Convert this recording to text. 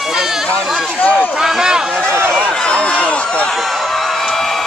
That doesn't count as a spike. That's the clock. Now he's got to spike it.